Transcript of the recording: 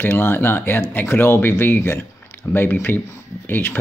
like that, yeah. It could all be vegan, and maybe each